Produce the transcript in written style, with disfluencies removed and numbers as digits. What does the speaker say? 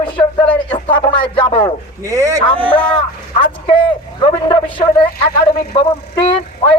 বিশ্ববিদ্যালয়ের স্থাপনায় যাব। আমরা আজকে রবীন্দ্র বিশ্ববিদ্যালয়ের একাডেমিক ভবন 3।